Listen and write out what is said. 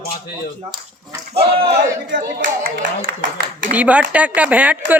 রিভারটা একটা ভ্যাট করে।